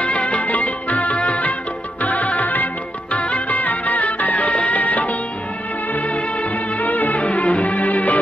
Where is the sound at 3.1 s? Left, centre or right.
Left.